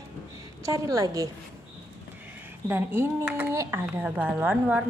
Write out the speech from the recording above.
Cari lagi. Dan ini ada balon warna.